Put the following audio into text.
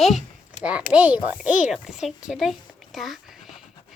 그 다음에 이거를 이렇게 색칠을 합니다.